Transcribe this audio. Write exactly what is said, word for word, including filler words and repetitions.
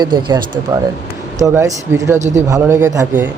দেখে আসতে পারেন। তো গাইস, ভিডিওটা যদি ভালো লেগে থাকে।